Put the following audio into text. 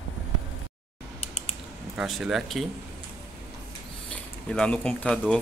Encaixa ele aqui. E lá no computador.